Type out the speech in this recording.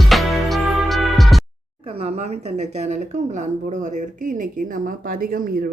வணக்கம். அம்மாவின் தந்தை சேனலுக்கு உங்கள் அன்போடு வரவேற்கு. இன்றைக்கி நம்ம பதிகம் 20.